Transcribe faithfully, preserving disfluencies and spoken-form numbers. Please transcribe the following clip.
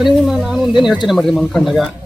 ನೀವು ನಾನು ಒಂದೇನು ಯೋಚನೆ ಮಾಡಿದೆ ಮಲ್ಕೊಂಡಾಗ.